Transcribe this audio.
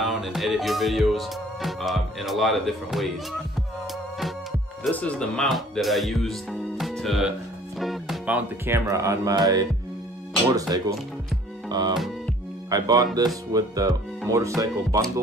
And edit your videos in a lot of different ways. This is the mount that I used to mount the camera on my motorcycle. I bought this with the motorcycle bundle.